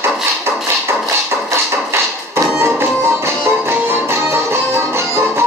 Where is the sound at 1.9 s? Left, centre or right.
Right.